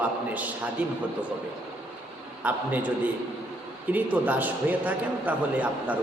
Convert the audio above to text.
আপনি স্বাধীন হতে হবে। আপনি যদি কৃতদাস হয়ে থাকেন তাহলে আপনার